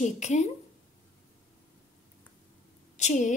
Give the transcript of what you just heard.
Chicken.